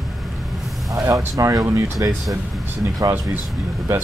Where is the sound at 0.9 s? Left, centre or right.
Right.